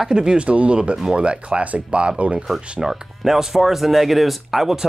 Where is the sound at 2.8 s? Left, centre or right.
Centre.